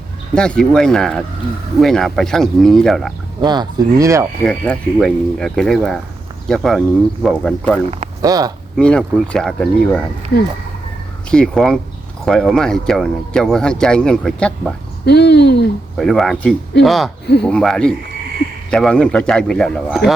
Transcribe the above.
ได้สิอวยหน้าอวยหน้าไปทางหนี้แล้วล่ะ สิหนีแล้ว เออแล้วสิอวยหนี้แล้วก็เลยว่าอย่าเฝ้าหนีเว้ากันก่อน เออ มีแนวปรึกษากันนี่ว่า ที่ของข่อยเอามาให้เจ้าน่ะเจ้าบ่ทันจ่ายเงินข่อยจักบาท อืม ข่อยเลยว่าจั่งซี้ ผมว่าดิแต่ว่าเงินเขาจ่ายไปแล้วล่ะว่า